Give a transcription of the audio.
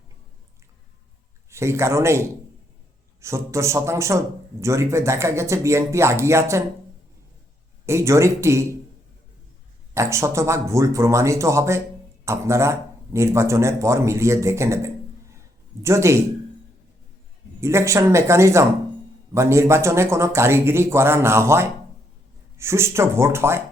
সেই কারণেই 70% জরিপে দেখা গেছে বিএনপি আগিয়ে আছেন। এই জরিপটি 100% ভুল প্রমাণিত হবে, আপনারা নির্বাচনের পর মিলিয়ে দেখে নেবেন। যদি ইলেকশন মেকানিজম বা নির্বাচনে কোনো কারিগরি করা না হয়, সুষ্ঠু ভোট হয়।